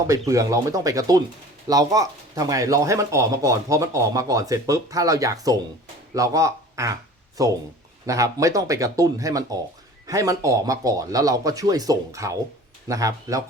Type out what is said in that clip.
ไปเปลือง เราไม่ต้องไปกระตุ้น เราก็ทำไงรอให้มันออกมาก่อนพอมันออกมาก่อนเสร็จปุ๊บถ้าเราอยากส่ง เราก็อ่ะส่งนะครับ ไม่ต้องไปกระตุ้นให้มันออก ให้มันออกมาก่อน แล้วเราก็ช่วยส่งเขานะครับแล้ว